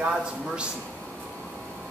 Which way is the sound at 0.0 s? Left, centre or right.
Centre.